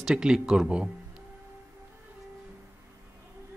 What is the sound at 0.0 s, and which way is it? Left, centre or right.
Speech, centre.